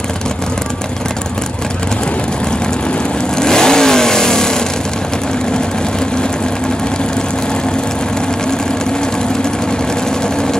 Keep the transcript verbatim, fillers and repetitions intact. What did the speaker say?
(no speech)